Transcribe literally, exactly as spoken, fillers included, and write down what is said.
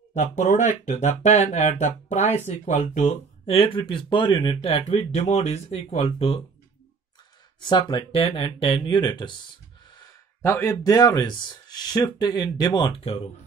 The product, the pen at the price equal to eight rupees per unit at which demand is equal to supply ten and ten units. Now if there is shift in demand curve,